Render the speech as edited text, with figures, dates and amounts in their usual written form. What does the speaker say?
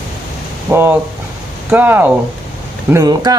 พอ919